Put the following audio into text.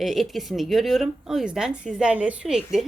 Etkisini görüyorum. O yüzden sizlerle sürekli.